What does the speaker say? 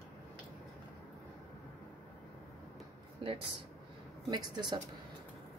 Let's mix this up.